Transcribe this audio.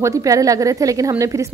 बहुत ही प्यारे लग रहे थे। लेकिन हमने फिर इस